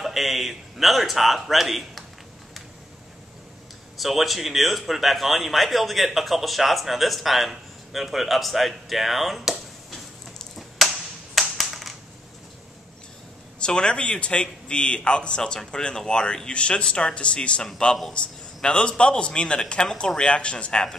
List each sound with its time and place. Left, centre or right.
0.0 s a man's voice: centre
4.0 s a man's voice: centre
10.8 s a sound: centre
13.6 s a man's voice: centre